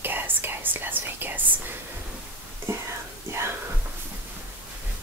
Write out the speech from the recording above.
Vegas, guys, Las Vegas. And yeah.